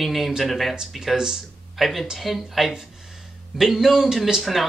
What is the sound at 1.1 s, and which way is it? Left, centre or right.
Speech, centre.